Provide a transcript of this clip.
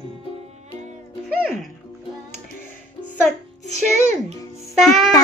สดชื่นซ่า